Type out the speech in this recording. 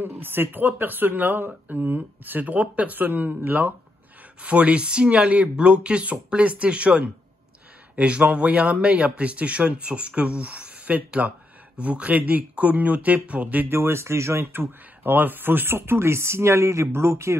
Ces trois personnes-là, faut les signaler, bloquer sur PlayStation. Et je vais envoyer un mail à PlayStation sur ce que vous faites là. Vous créez des communautés pour DDoS les gens et tout. Alors, il faut surtout les signaler, les bloquer.